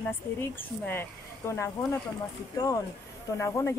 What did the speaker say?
Να στηρίξουμε τον αγώνα των μαθητών, τον αγώνα.